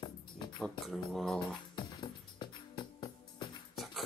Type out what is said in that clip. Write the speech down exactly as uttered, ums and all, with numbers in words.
И покрывало. Так.